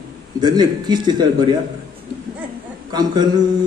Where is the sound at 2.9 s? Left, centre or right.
Centre.